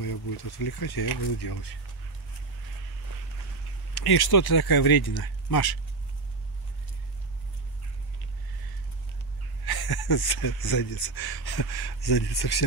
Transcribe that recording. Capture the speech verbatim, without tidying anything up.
Моя будет отвлекать, а я буду делать. И что ты такая вредина, Маш? Задница, задница вся.